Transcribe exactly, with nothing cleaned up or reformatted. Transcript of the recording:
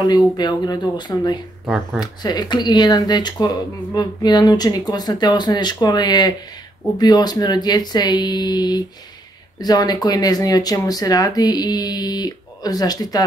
U Beogradu osnovnoj. Tako je. Se, jedan dečko, jedan učenik osnovne, te osnovne škole je ubio osmero djece i za one koji ne znaju o čemu se radi i zaštitar.